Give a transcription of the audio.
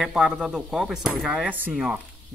Reparo da Docol, pessoal, já é assim, ó.